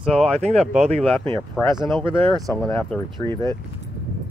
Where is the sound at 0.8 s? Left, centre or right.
Right.